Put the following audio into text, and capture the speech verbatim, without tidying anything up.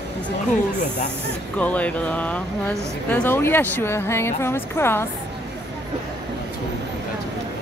There's a cool skull over there. There's, there's old Yeshua hanging from his cross.